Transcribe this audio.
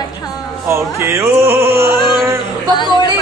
Okay. पकौड़े।